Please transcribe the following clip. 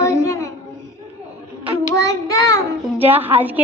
যা আজকে।